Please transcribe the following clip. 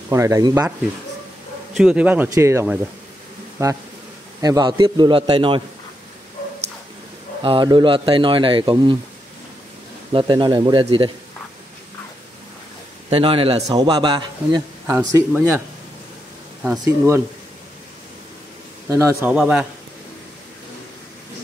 Con này đánh bát thì chưa thấy bác nào chê dòng này rồi. Bát. Em vào tiếp đôi loa tay noi. Đôi loa tay noi này có loa tay noi này model gì đây? Tay noi này là 633 nhá, hàng xịn mà nhá. Hàng xịn luôn. Tay noi 633.